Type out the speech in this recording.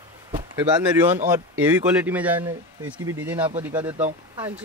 फिर बाद में रियोन और हेवी क्वालिटी में जाने तो इसकी भी डिजाइन आपको दिखा देता हूँ।